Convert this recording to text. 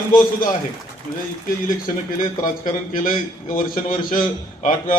अनुभव सुद्धा आहे. म्हणजे इतके इलेक्शन केलेत, राजकारण केलंय, वर्षानुवर्ष 8 वेळा.